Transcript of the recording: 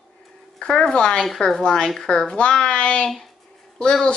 Curved line, curved line, curved line. Little